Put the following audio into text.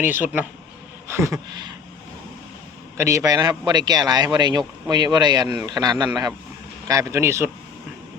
นี้สุดเนาะ ก็ดีไปนะครับบ่ได้แก้หลายบ่ได้ยกบ่ได้อันขนาดนั้นนะครับ กลายเป็นตัวนี้สุด